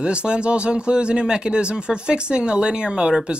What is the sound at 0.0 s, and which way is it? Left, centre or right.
Speech, centre.